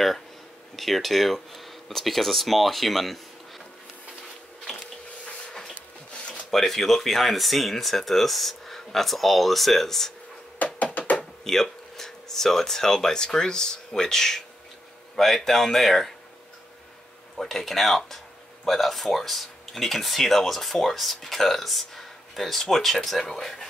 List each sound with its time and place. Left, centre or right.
0.7 s speech: centre
6.1 s a sound: left
6.5 s speech: centre
11.0 s a sound: left
11.4 s speech: centre
17.4 s speech: centre